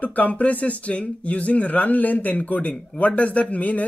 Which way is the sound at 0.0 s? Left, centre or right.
Left.